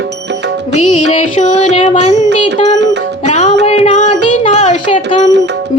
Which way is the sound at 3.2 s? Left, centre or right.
Left.